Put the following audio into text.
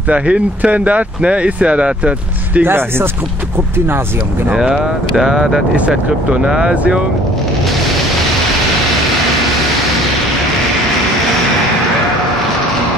Da hinten, das, ne, ist ja das Ding. Das ist das Kryptonasium, genau. Ja, das ist das Kryptonasium.